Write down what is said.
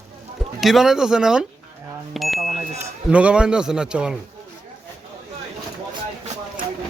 কি বানাইতেছেন এখন? নৌকা বানাইতেছি। নৌকা বানাইতেছেন? আচ্ছা, বানান।